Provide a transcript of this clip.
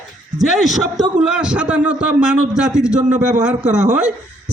যেই শব্দগুলো সাধারণত মানব জাতির জন্য ব্যবহার করা হয়।